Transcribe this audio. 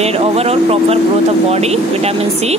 Overall proper growth of body. Vitamin C.